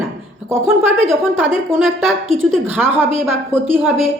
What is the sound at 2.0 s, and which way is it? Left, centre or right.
Speech, centre.